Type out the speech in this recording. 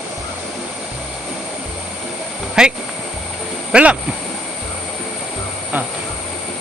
High, വെള്ളം. ആ.